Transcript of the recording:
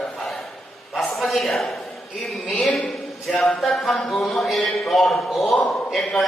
पाए। बात समझिएगा, ये मेन जब तक हम दोनों इलेक्ट्रोड को एक।